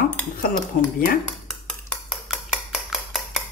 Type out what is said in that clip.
نخلطهم bien.